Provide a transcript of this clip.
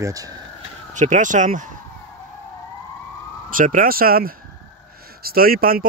Przepraszam. Przepraszam. Stoi pan po